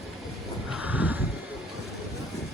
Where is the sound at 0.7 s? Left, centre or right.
Centre.